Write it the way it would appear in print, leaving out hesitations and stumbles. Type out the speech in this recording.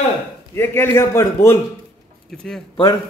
ये क्या लिखा, पढ़, बोल। कितने है? पढ़।